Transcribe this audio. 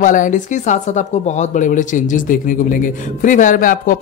वाला है। एंड इसके साथ साथ आपको बहुत बड़े बड़े चेंजेस देखने को मिलेंगे। फ्री फायर में आपको।